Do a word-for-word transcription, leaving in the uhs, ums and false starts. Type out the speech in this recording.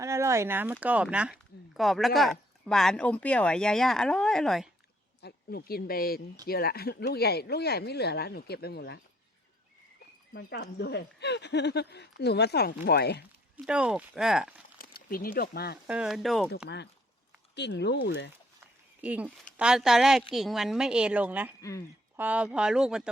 มันอร่อยนะมันกรอบนะ กรอบแล้วก็หวานอมเปรี้ยวอ่ะยาย่าอร่อยอร่อย หนูกินไปเยอะละ ลูกใหญ่ ลูกใหญ่ไม่เหลือละ หนูเก็บไปหมดละ มันกลับด้วย หนูมาส่องบ่อย โดกอ่ะ ปีนี้ดกมาก เออโดก ดกมาก กิ่งลู่เลย กิ่งตอนตอนแรกกิ่งมันไม่เอ็นลงนะ อืม พอพอลูกมันโต